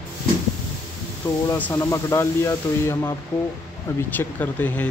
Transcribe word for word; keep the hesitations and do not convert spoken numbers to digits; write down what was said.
थोड़ा सा नमक डाल दिया। तो ये हम आपको अभी चेक करते हैं।